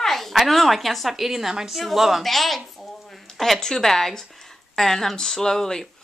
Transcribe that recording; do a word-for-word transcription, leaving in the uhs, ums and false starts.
I don't know. I can't stop eating them. I just love them. Bag full of them. I had two bags, and I'm slowly.